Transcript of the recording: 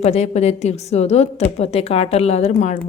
ಪದೇ ಪದೇ ತಿರ್ಗಿಸೋದು ತಪ್ಪತ್ತೆ. ಕಾಟಲ್ಲಾದರೂ.